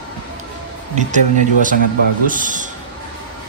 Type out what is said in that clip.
Detailnya juga sangat bagus.